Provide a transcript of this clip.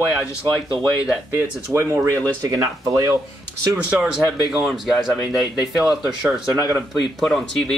I just like the way that fits. It's way more realistic and not flail. Superstars have big arms, guys. I mean, they fill out their shirts. They're not going to be put on TV.